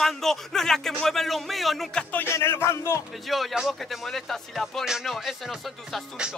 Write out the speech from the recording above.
No es la que mueven los míos, nunca estoy en el bando. Yo, y a vos que te molesta si la pone o no, ese no son tus asuntos.